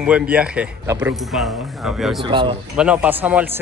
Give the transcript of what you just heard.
Un buen viaje. Está preocupado, está preocupado. Bueno, pasamos al